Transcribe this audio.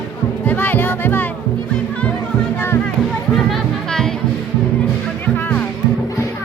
บ๊ายบายเร็วบ๊ายบาย ใคร คนนี้ค่ะ